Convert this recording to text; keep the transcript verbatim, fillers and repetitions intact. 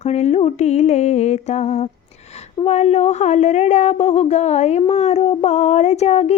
લૂંટી લેતા. વાલો હાલરડા બહુ ગાય, મારો બાળ જાગી.